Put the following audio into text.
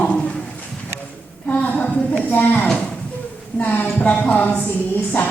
ข้าพระพุทธเจ้า นางประคองศรีศัก